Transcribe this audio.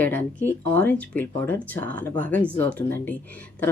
చేయడానికి orange peel powder చాలా బాగా యూజ్ అవుతుందండి.